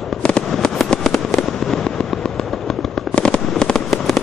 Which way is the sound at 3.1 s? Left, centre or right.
Centre.